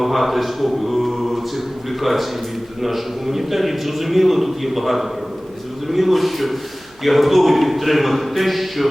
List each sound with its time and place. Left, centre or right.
0.0 s a man's voice: centre